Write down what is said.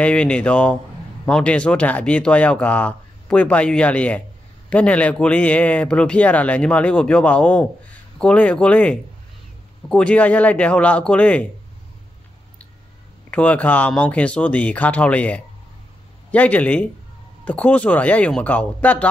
၍နေသော မောင်တင်စိုးထံအပြေးသွားရောက်ကပွေပိုက်ယူရလျက် ဘယ်နဲ့လဲကိုလေးရဲ့ ဘလို့ဖြစ်ရတာလဲ ညီမလေးကိုပြောပါဦး။ အကိုလေး အကိုလေး အကိုကြီးကရက်လိုက်တယ်ဟုတ်လားအကိုလေး။ ထိုအခါမောင်ခင်စိုးသည်ခါထောက်လျက် ရိုက်တယ်လေ တခိုးဆိုတာရိုက်ရုံမကောက်တတ်တ